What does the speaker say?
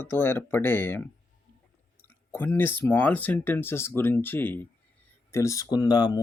ఏర్పడే కొన్ని small sentences గురించి తెలుసుకుందాము.